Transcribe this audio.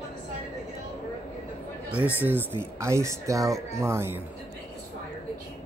This is the iced out lion.